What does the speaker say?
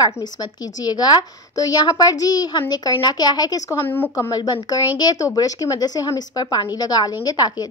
Part miss मत कीजिएगा। तो यहाँ पर जी हमने करना क्या है कि इसको हम मुकम्मल बंद करेंगे। तो ब्रश की मदद से हम इस पर पानी लगा लेंगे ताकि।